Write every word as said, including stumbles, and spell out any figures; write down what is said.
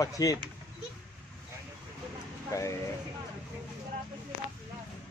Wajib. Kayak.